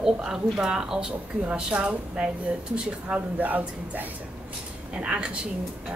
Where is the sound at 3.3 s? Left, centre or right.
Right.